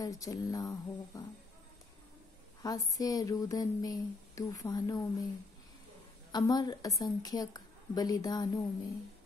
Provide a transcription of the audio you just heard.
चलना होगा। हास्य रुदन में, तूफानों में, अमर असंख्यक बलिदानों में।